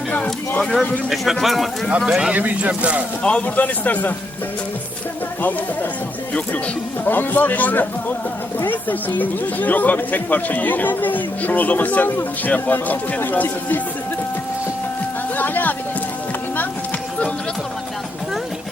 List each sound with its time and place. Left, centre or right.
0.6 s speech: centre
2.0 s speech: centre
2.3 s speech: right
3.4 s speech: left
5.4 s speech: left
7.0 s speech: left
15.4 s a sound: left